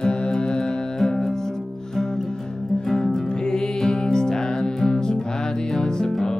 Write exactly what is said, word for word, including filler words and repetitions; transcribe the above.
P stands for Paddy, I suppose.